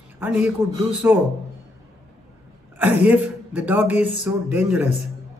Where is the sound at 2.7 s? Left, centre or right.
Centre.